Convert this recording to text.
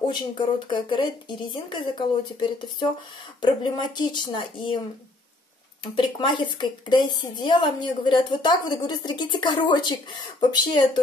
Очень короткая каре, и резинкой заколоть теперь это все проблематично. И в парикмахерской, когда я сидела, мне говорят, вот так вот, я говорю, стригите короче. Вообще, то